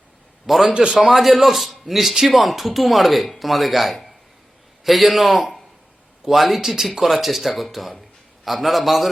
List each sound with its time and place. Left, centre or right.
0.4 s a man's voice: centre
0.7 s a man's voice: right
1.1 s a man's voice: centre